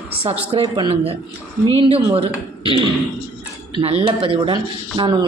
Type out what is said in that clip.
Subscribe பண்ணுங்கள். மீண்டும் ஒரு நல்ல பதிவுடன் நான் உங்களை.